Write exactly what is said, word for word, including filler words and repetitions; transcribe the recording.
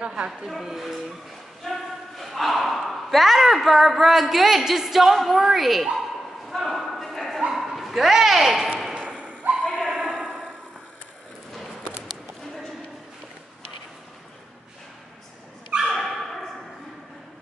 It'll have to be better, Barbara. Good. Just don't worry. Good.